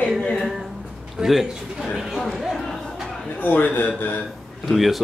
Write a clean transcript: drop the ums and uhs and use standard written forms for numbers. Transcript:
Is it? Yeah. Already the 2 years.